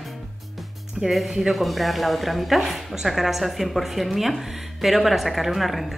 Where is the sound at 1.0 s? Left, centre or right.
Centre.